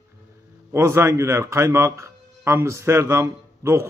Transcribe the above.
Ozan Güner Kaymak, Amsterdam.